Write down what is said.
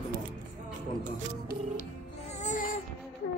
Kontan.